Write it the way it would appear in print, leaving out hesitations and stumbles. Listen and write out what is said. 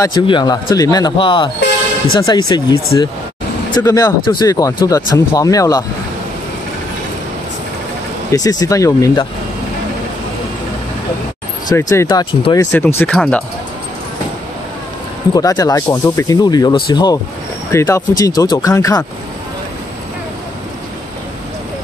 太久远了，这里面的话只剩下一些遗址。这个庙就是广州的城隍庙了，也是十分有名的。所以这一带挺多一些东西看的。如果大家来广州北京路旅游的时候，可以到附近走走看看。